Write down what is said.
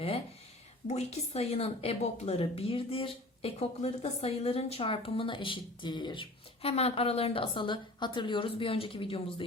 Bu iki sayının EBOB'ları 1'dir. Ekokları da sayıların çarpımına eşittir. Hemen aralarında asalı hatırlıyoruz. Bir önceki videomuzda.